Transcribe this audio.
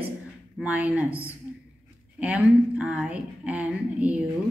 Minus, MINU.